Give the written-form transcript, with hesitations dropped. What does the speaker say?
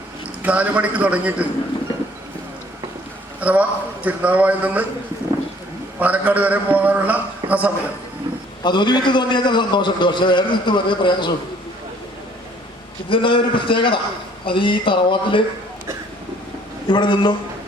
4 മണിക്ക് തുടങ്ങിയിട്ട്, അഥവാ തിരുനാവായിൽ നിന്ന് പാലക്കാട് വരെ പോകാനുള്ള ആ സമയം, അതൊരു വിധത്തിൽ തോന്നിയാൽ സന്തോഷമുണ്ട്. പക്ഷെ വേറെ വിധത്തിൽ വലിയ പ്രയാസമുണ്ട്. ഇതിന്റെ ഒരു പ്രത്യേകത, അത് ഈ തറവാട്ടിൽ ഇവിടെ നിന്നും.